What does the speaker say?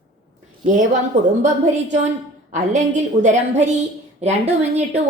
ഏവം കുടുംബം ഭരിച്ചോൻ അല്ലെങ്കിൽ ഉദരം ഭരി രണ്ടുമിങ്ങിട്ടു.